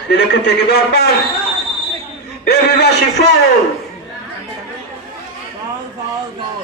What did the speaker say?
নিরক্ষে থেকে দেওয়ার পর এবিবাসী ফাউল।